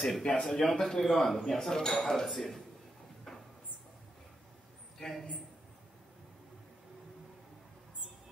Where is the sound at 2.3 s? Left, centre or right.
Centre.